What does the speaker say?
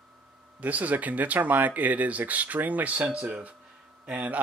This is a condenser mic. It is extremely sensitive, and